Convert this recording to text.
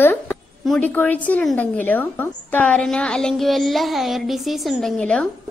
മുടിക്കൊഴിച്ചിലുണ്ടെങ്കിലോ താരന അല്ലെങ്കിൽ വല്ല hair disease ഉണ്ടെങ്കിലോ.